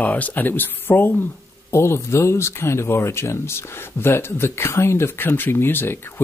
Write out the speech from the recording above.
And it was from all of those kind of origins that the kind of country music.